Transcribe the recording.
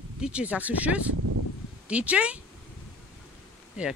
DJ, sagst du Tschüss? DJ? Ja.